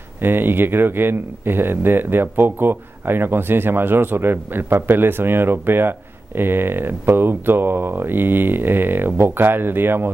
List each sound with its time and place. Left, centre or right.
0.2 s speech: right